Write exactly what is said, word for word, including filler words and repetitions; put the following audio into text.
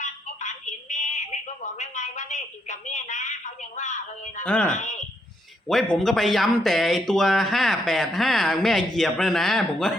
เขาฝันเห็นแม่แม่ก็บอกแล้วไงว่าเลขอยู่กับแม่นะเขายังว่าเลยนะ เออ ไว้ผมก็ไปย้ำแต่ไอ้ตัวห้าแปดห้าแม่เหยียบนะนะผมก็